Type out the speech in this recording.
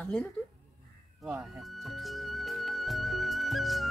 আনলি না তুই? বাহ, হ্যাঁ।